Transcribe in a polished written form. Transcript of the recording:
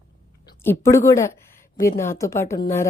ఇప్పుడు కూడా వీరు నాతో పాటు ఉన్నారు.